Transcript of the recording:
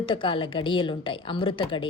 అమృతకాల గడియలు ఉంటాయి. అమృత గడియలు.